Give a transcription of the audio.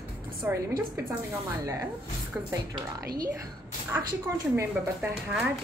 Sorry, let me just put something on my lips because they dry. I actually can't remember, but they had